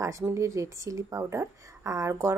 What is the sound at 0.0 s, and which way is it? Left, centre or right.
Speech, right.